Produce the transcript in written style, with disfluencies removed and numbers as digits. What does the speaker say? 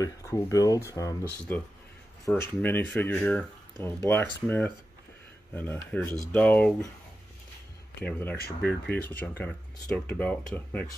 Cool build. This is the first minifigure here, the little blacksmith, and here's his dog. Came with an extra beard piece, which I'm kind of stoked about to make.